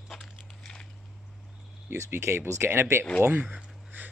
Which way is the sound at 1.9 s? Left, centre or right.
Right.